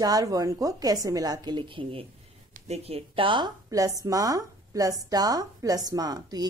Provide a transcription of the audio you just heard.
चार वर्ण को कैसे मिला के लिखेंगे। देखिए, टा प्लस मा प्लस टा प्लस मा, तो ये।